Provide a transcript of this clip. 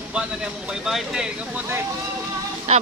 Ba na niya mong bye-bye te, kapote.